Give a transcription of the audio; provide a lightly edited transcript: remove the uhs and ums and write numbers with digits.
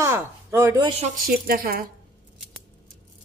โรยด้วย choc chip นะคะ